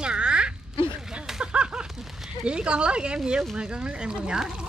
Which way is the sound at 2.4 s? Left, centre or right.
Right.